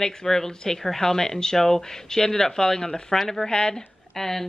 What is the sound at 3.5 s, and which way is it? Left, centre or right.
Speech, left.